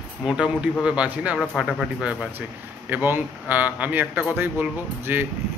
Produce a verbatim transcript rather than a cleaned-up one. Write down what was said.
মোটামুটিভাবে বাঁচি না, আমরা ফাটাফাটিভাবে বাঁচি। এবং আমি একটা কথাই বলবো যে।